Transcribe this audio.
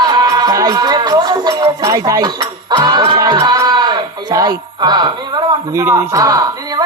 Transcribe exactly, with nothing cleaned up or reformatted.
సాయి సాయి సాయి ఓ Sai Sai video తీసి. నేను ఎవరు?